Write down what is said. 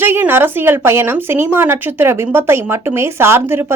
விஜயின் அரசியல் பயணம் சினிமா நட்சத்திர பிம்பத்தை மட்டுமே சார்ந்திருப்ப.